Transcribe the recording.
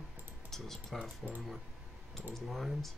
To this platform with those lines.